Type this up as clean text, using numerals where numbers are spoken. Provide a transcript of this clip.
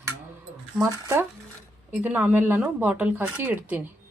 ಮತ್ತು ಇದನ್ನು ಆಮೇಲೆ ನಾನು ಬಾಟಲ್ಗೆ ಹಾಕಿ ಇಡ್ತೀನಿ.